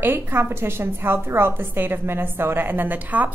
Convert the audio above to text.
8 competitions held throughout the state of Minnesota, and then the top